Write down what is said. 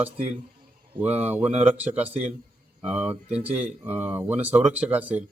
असतील, वनरक्षक असतील, त्यांचे वनसंरक्षक असेल.